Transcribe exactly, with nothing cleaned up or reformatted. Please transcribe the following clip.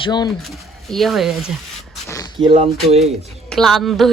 ভীষণ ইয়ে হয়ে গেছে, ক্লান্ত হয়ে গেছে, ক্লান্ত।